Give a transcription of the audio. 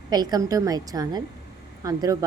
Welcome to my channel. అందరూ.